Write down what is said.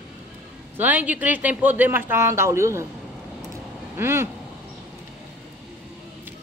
Sangue de Cristo tem poder, mas tá uma Liu.